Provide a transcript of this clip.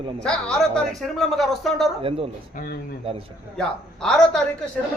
Sir, 6వ తారీఖు షర్మిలమ్మ గారు వస్తూ ఉంటారు. ఎంత ఉంది దానికి? యా, 6వ తారీఖు షర్మిల.